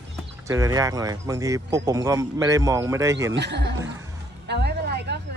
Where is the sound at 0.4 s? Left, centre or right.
Centre.